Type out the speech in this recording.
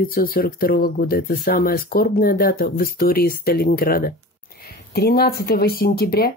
1942 года – это самая скорбная дата в истории Сталинграда. 13 сентября.